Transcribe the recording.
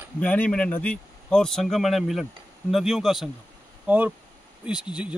बैनी मैंने नदी और संगम मैंने मिलन, नदियों का संगम। और इस।